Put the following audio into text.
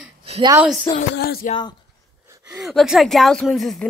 That was so close, y'all. Looks like Dallas wins the